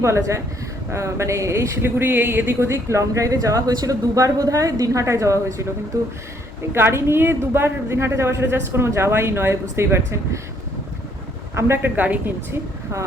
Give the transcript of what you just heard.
বলা যায়। মানে এই শিলিগুড়ি এই এদিক ওদিক লং ড্রাইভে যাওয়া হয়েছিল দুবার বোধ হয়, দিনহাটায় যাওয়া হয়েছিল, কিন্তু গাড়ি নিয়ে দুবার দিনহাটা যাওয়া সেটা জাস্ট কোনো যাওয়াই নয়, বুঝতেই পারছেন। আমরা একটা গাড়ি কিনছি।